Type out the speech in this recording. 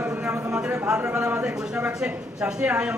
సంవత్సరే భాద్రపదమాసే కృష్ణపక్షే షష్ఠి.